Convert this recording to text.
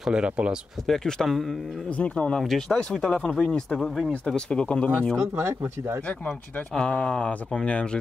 Cholera, polazł. To jak już tam zniknął nam gdzieś, daj swój telefon, wyjmij z tego swojego kondominium. A skąd ma, jak ma ci dać? Jak mam ci dać? A, zapomniałem, że